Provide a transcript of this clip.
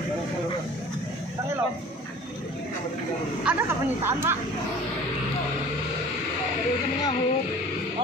Ada kah penyitaan, Pak?